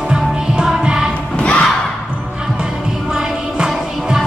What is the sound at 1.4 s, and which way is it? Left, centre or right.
Music, left.